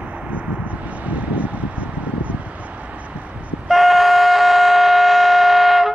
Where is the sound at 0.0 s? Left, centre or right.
Right.